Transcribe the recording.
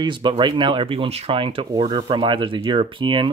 But right now everyone's trying to order from either the European